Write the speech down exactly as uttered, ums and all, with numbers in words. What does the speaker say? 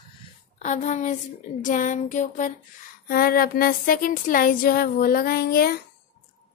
अब हम इस जैम के ऊपर हर अपना सेकंड स्लाइस जो है वो लगाएंगे।